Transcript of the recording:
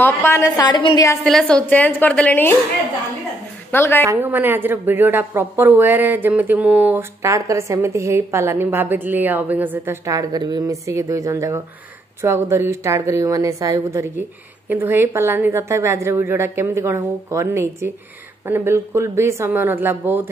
ଅପାନେ ଶାଢ଼ୀ ପିନ୍ଧି ଆସିଥିଲେ, ସବୁ ଚେଞ୍ଜ କରିଦେଲେଣି। ନହେଲେ ସାଙ୍ଗମାନେ, ଆଜିର ଭିଡ଼ିଓଟା ପ୍ରପର ୱେରେ ଯେମିତି ମୁଁ ଷ୍ଟାର୍ଟ କରେ ସେମିତି ହେଇପାରିଲାନି। ଭାବିଥିଲି ଅବିଙ୍କ ସହିତ ଷ୍ଟାର୍ଟ କରିବି, ମିଶିକି ଦୁଇ ଜଣ ଯାକ ଛୁଆକୁ ଧରିକି ଷ୍ଟାର୍ଟ କରିବି, ମାନେ ସାୟୁକୁ ଧରିକି, କିନ୍ତୁ ହେଇପାରିଲାନି। ତଥାପି ଆଜିର ଭିଡ଼ିଓଟା କେମିତି କ'ଣ ମୁଁ କରିନେଇଛି, ମାନେ ବିଲକୁଲ ବି ସମୟ ନଥିଲା, ବହୁତ।